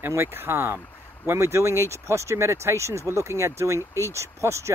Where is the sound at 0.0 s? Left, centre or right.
Right.